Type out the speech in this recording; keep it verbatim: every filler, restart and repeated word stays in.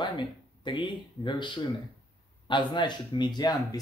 Вами три вершины. А значит, медиан.